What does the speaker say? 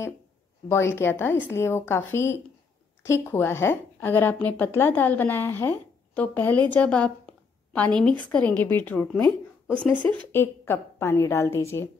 Boil किया था इसलिए वो काफ़ी थिक हुआ है। अगर आपने पतला दाल बनाया है तो पहले जब आप पानी मिक्स करेंगे बीटरूट में, उसमें सिर्फ 1 कप पानी डाल दीजिए।